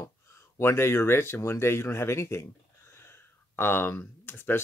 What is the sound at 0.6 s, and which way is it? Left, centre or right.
Speech, left.